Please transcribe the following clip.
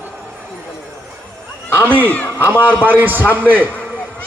আমি আমার বাড়ির সামনে।